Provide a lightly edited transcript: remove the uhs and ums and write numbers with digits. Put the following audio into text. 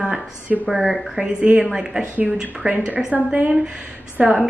Not super crazy and like a huge print or something. So I'm